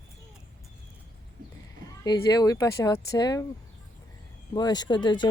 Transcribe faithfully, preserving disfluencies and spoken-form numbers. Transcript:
এই যে ওই পাশে হচ্ছে বয়স্কদের জন্য।